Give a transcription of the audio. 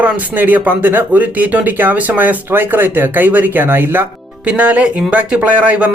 Runs നേടിയ പന്തിന് ഒരു T20ക്ക് ആവശ്യമായ സ്ട്രൈക്ക് റേറ്റ് കൈവരിക്കാനായില്ല. പിന്നാലെ ഇമ്പാക്ട് പ്ലെയറായി വന്ന